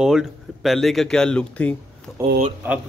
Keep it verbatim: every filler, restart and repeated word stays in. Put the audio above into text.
Old पहले का क्या लुक थी और अब।